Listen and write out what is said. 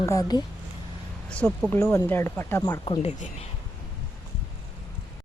ಹಾಗಾಗಿ ಸೊಪ್ಪುಗಳು ಒಂದೆರಡು ಪಟ ಮಾಡ್ಕೊಂಡಿದ್ದೀನಿ.